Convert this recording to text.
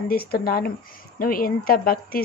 అందిస్తున్నాను. నువ్వు ఎంత భక్తి.